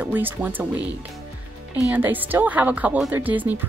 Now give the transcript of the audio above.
At least once a week. And they still have a couple of their Disney.